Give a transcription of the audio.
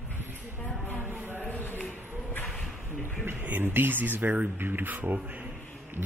And this is very beautiful.